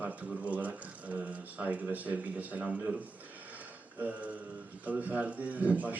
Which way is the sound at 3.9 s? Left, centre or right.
Right.